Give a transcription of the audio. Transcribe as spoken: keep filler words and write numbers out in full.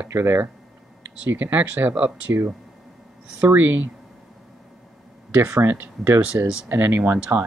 There. So you can actually have up to three different doses at any one time.